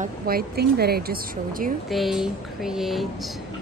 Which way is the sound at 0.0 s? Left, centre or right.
Right.